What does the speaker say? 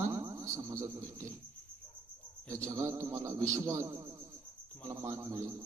समाजात भेटेल. या जगात तुम्हाला, विश्वात तुम्हाला मान मिळेल.